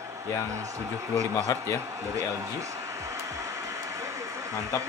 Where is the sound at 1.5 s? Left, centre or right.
Left.